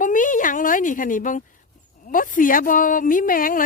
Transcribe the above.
บ่มีหยังเลยนี่ค่ะนี่บ่เสียบ่มีแมงเลย